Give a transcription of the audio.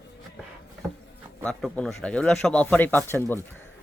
মাত্র 1500 টাকা। এগুলো সব অফারেই পাচ্ছেন বোন।